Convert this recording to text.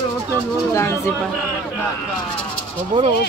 Zanzibar.